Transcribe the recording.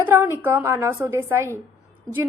Rao Nikam, Anaso Desai.